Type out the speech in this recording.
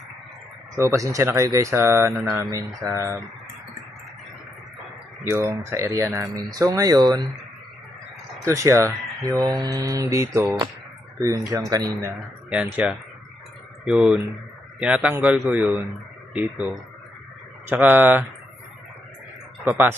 So pasensya na kayo guys sa ano namin, sa yung sa area namin. So ngayon, ito siya, yung dito, ito yun siyang kanina. Yan siya. Yun. Tinatanggal ko yun dito. Tsaka papasok.